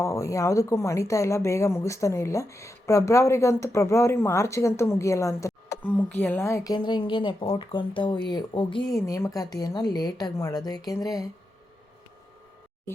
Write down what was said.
ಯಾವುದಕ್ಕೂ ಮಣಿತಾ ಇಲ್ಲ, ಬೇಗ ಮುಗಿಸ್ತಾನೂ ಇಲ್ಲ. ಫೆಬ್ರವರಿ ಮಾರ್ಚ್ಗಂತೂ ಮುಗಿಯಲ್ಲ ಅಂತ ಮುಗಿಯಲ್ಲ. ಯಾಕೆಂದರೆ ಹಿಂಗೆ ನೆಪ ಹೊಟ್ಕೊತ ಹೋಗಿ ನೇಮಕಾತಿಯನ್ನು ಲೇಟಾಗಿ ಮಾಡೋದು. ಏಕೆಂದರೆ.